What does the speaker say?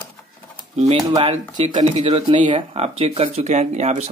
Main wire check करने की जरूरत नहीं है, आप चेक कर चुके हैं। यहाँ पे।